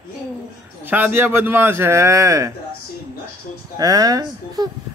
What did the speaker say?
सादिया बदमाश है, हैं?